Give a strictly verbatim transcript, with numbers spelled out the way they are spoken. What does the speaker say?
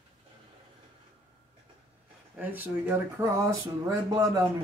Okay, so we got a cross with red blood on the